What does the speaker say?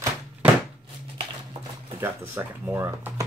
We got the second Mora.